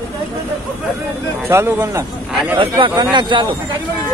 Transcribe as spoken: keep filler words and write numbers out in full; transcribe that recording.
ચાલુ કર નાખ, કર નાખ ચાલુ.